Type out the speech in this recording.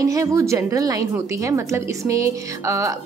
है वो general line होती है, मतलब इसमें।